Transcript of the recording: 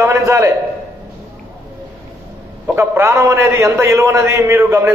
గమనించాలి. ఒక ప్రాణం అనేది ఎంత విలువనది మీరు గమనించాలి.